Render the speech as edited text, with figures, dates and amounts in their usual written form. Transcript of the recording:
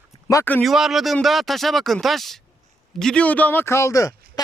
Bakın yuvarladığımda taşa bakın. Taş gidiyordu ama kaldı.